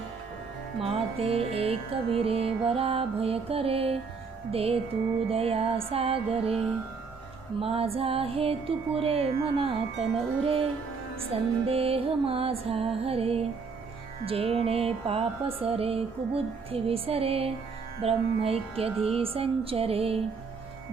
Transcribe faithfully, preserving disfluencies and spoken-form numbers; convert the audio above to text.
माते एकवीरे वरा भयकरे, दे तू दया सागरे. माझा हेतु पुरे मनात न उरे, संदेह माझा हरे. जेणे पाप सरे कुबुद्धी विसरे, ब्रह्मैक्यधी संचरे.